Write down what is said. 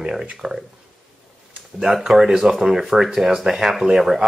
Marriage card. That card is often referred to as the happily ever